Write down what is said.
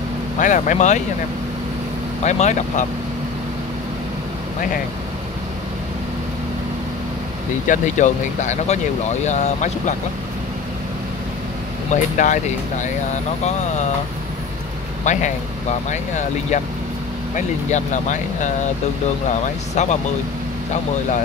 Máy là máy mới nha anh em, máy mới đập hộp, máy hàng. Thì trên thị trường hiện tại nó có nhiều loại máy xúc lật lắm, nhưng mà Hyundai thì hiện tại nó có máy hàng và máy liên danh. Máy liên danh là máy tương đương là máy 630, 60 là.